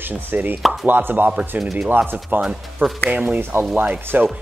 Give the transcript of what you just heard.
City. Lots of opportunity, lots of fun for families alike. So